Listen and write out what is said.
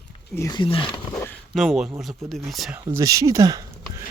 Їх і не. Ну от, можна подивитися. От защита.